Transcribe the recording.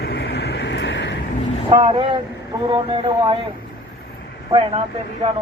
سارے دوروں نیڑوں آئے بھیناں تے ویراں نوں۔